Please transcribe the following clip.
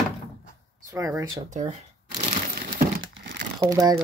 That's my wrench up there. Whole bag.